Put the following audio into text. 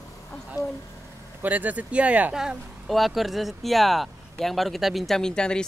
Akun. Aku Reza Setia ya? Nah. Oh, aku Reza Setia. Yang baru kita bincang-bincang tadi.